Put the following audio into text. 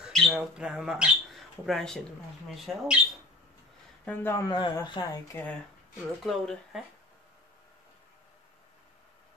Op rij zetten als mezelf. En dan ga ik uploaden. Hè?